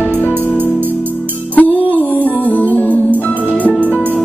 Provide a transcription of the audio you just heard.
Ooh.